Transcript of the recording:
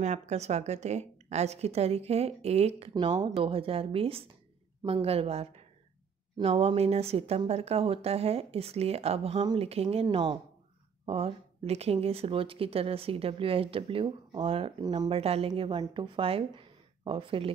में आपका स्वागत है। आज की तारीख है 1/9/2020 मंगलवार। नौवां महीना सितंबर का होता है, इसलिए अब हम लिखेंगे 9 और लिखेंगे इस रोज की तरह CWSW और नंबर डालेंगे 1 2 5 और फिर।